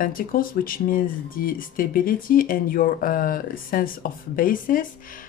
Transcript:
Pentacles, which means the stability and your sense of basis.